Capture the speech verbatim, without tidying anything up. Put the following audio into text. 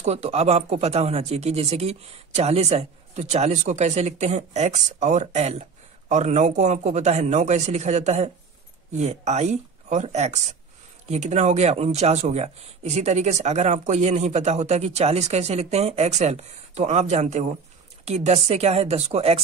को। तो अब आपको पता होना चाहिए कि जैसे कि चालीस है तो चालीस को कैसे लिखते हैं, एक्स और एल, और नौ को आपको पता है नौ कैसे लिखा जाता है, ये आई और एक्स, ये कितना हो गया, उनचास हो गया। इसी तरीके से अगर आपको ये नहीं पता होता कि चालीस कैसे लिखते हैं, एक्स एल, तो आप जानते हो कि दस से क्या है, दस को एक्स।